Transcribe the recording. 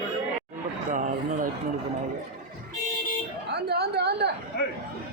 ದಾರುಣ ಆಯ್ತು ನೋಡಿ ನಾವು.